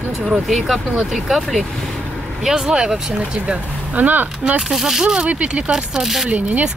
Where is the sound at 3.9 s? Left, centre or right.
Right.